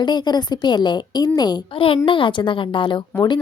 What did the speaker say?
യൊക്കെ റെസിപ്പി അല്ലേ? ഇന്നേ ഒരെണ്ണ കാച്ചുന്ന കണ്ടാലോ? മുടി.